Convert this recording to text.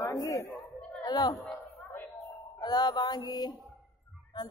Anggi. Halo. Halo Bang Anggi.